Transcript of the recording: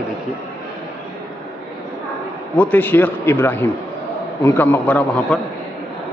देखिए, वो थे शेख इब्राहिम, उनका मकबरा वहाँ पर।